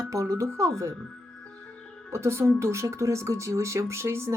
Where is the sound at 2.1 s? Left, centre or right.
Right.